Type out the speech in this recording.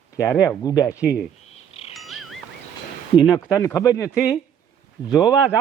ક્યારે ગુડા છે એને તને ખબર નથી જોવા.